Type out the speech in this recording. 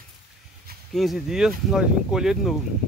15 dias nós vimos colher de novo.